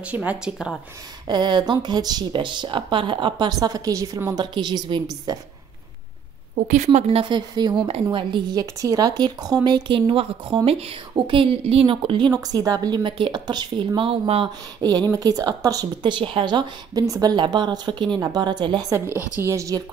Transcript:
هادشي مع التكرار. Donc هادشي باش à part ça فكيجي في المنظر كيجي زوين بزاف. وكيف ما قلنا فيهم أنواع اللي هي كثيرة، كاين ال chromé، كاين noir chromé، وكاين l'inoxydable اللي ما كيأثرش فيه الماء وما يعني ما كيتاثرش بحتى شي حاجة. بالنسبة للعبارات فكاينين عبارات على حسب الاحتياج ديال.